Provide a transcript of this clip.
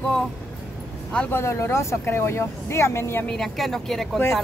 Algo doloroso, creo yo. Dígame, niña Miriam, ¿qué nos quiere contar?